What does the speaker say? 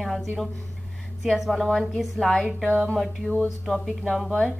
हाजिर हूँ CS 101 की slide modules topic number.